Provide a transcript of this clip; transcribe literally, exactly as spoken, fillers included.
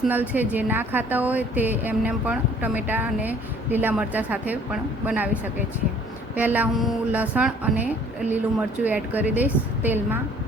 છે, જે ના ખાતા હોય તે એમને પણ ટમેટાં અને લીલા મરચાં સાથે પણ બનાવી શકે છે. પહેલાં હું લસણ અને લીલું મરચું એડ કરી દઈશ તેલમાં.